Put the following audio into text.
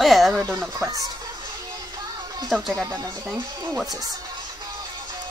Oh yeah, I'm gonna do another quest. Just double check I've done everything. Oh, what's this?